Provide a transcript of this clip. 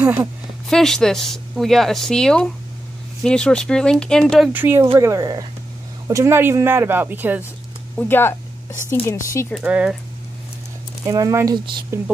Finish this. We got a Seal, Venusaur Spirit Link, and Dugtrio regular rare, which I'm not even mad about because we got a stinking secret rare, and my mind has just been